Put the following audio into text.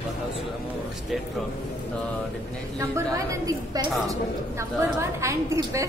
House ଆମ ଷ୍ଟେଟ୍ର, ତ definitely Number one and the best, number one and the best.